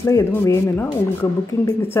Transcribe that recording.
எதுவும் வேணும்னா உங்களுக்கு புக்கிங்.